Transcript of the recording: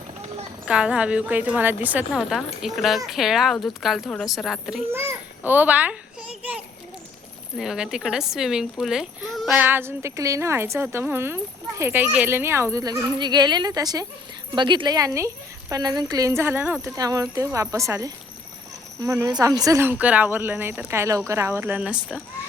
काल हा व्ह्यू काही तुम्हाला दिसत नव्हता. इकडं खेळा अवधूत काल थोडंसं रात्री. ओ बाळ, नाही बघा, तिकडं स्विमिंग पूल आहे, पण अजून ते क्लीन व्हायचं होतं म्हणून हे काही गेले नाही अवधूतला घेऊन. म्हणजे गेलेले तसे, बघितलं यांनी, पण अजून क्लीन झालं नव्हतं, त्यामुळे ते वापस आले. म्हणूनच आमचं लवकर आवरलं नाही, तर काय लवकर आवरलं नसतं.